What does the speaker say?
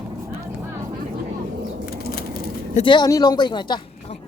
เฮ้ยเจ๊เอานี่ลงไปอีกหน่อยจ้ะเอา